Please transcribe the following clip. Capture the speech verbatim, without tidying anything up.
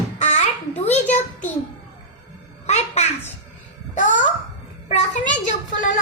আর দুই যোগ তিন হয় পাঁচ। তো প্রথমে যোগফল হলো।